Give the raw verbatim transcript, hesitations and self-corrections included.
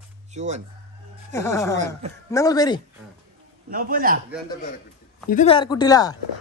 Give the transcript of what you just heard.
ശിവൻ. നിങ്ങൾ പേര്? ഇത് പേരക്കുട്ടിലാ.